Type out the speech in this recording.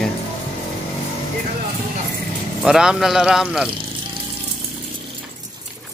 آرام نال، آرام نال۔